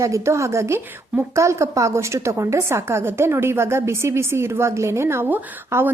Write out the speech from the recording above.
ಆಗಿತ್ತು, ಹಾಗಾಗಿ 3/4 ಕಪ್ ಆಗೋಷ್ಟು ತಗೊಂಡ್ರೆ ಸಾಕಾಗುತ್ತೆ. ನೋಡಿ, ಇವಾಗ ಬಿಸಿ ಬಿಸಿ ಇರುವಾಗ್ಲೇನೆ ನಾವು ಆ